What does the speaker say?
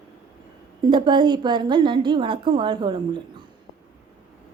இந்த பகுதியை பாருங்கள். நன்றி, வணக்கம், வாழ்க வளமுடன்.